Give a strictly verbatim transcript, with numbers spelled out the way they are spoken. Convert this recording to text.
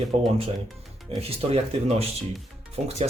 Połączeń, historię aktywności, funkcja.